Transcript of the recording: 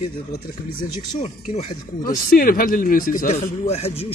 بغيت تركب les injecteurs كاين واحد الكود. السيري بحال ديال المرسيدس. كتدخل بالواحد جوج.